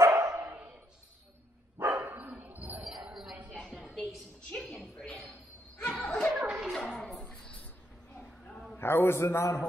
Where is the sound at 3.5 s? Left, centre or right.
Centre.